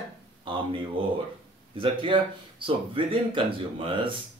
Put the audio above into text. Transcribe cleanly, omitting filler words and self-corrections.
omnivore. Is that clear? So within consumers,